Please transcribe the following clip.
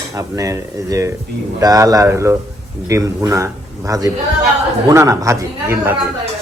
আপনার এই যে ডাল আর হলো ডিম ভুনা ভাজি, ভুনা না ভাজি, ডিম ভাজি।